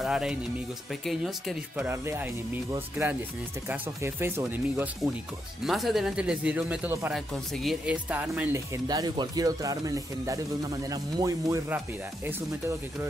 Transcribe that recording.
A enemigos pequeños que dispararle a enemigos grandes, en este caso jefes o enemigos únicos. Más adelante les diré un método para conseguir esta arma en legendario y cualquier otra arma en legendario de una manera muy muy rápida. Es un método que creo